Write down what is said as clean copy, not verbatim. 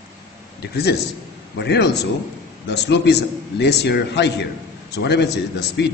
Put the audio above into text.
Decreases. But here also the slope is less here, high here. So what happens is the speed